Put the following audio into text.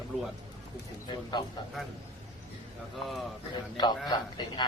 ำรวจคุมฝูงชนทุกท่าน แล้วก็ทหารแนวหน้า 2 3 4 5